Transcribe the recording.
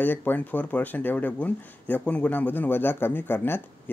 1.4% एवढे गुण एकूण गुणामधून वजा कमी करण्यात.